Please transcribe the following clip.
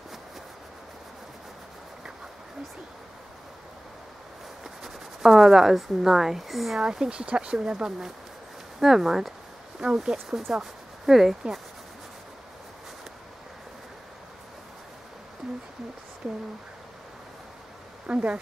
Come on, Rosie. Oh, that was nice. Yeah, I think she touched it with her bum though. Never mind. Oh, it gets points off. Really? Yeah. Don't know if you can get the skin off. I'm going to